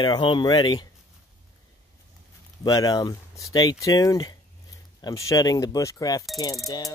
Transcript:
Get our home ready. But stay tuned. I'm shutting the bushcraft camp down.